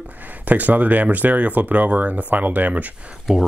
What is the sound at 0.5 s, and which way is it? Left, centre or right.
Speech, right.